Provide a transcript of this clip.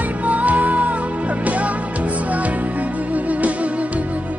Maw rian.